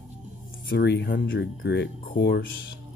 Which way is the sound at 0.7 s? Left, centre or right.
Left.